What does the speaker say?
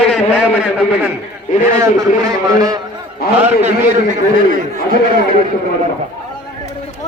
தயாமணி தம்பிகள் இடையாத்தூர் துணை மாடு ஆர்.கே. வீரசிங்கம் பேரில் அபிராமி மாடு.